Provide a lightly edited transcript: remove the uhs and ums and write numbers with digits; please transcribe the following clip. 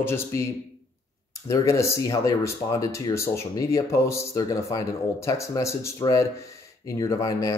Just be, they're going to see how they responded to your social media posts. They're going to find an old text message thread in your Divine